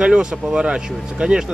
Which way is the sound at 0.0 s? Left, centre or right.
Centre.